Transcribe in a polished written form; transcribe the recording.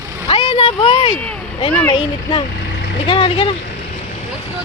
Ayan na, bird! Ayan na, mainit na. Halika na, halika na.